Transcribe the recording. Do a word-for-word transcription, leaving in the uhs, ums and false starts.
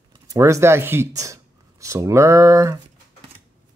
Where's that heat? Soler.